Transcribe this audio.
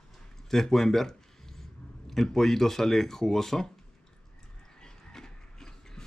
Ustedes pueden ver, el pollito sale jugoso.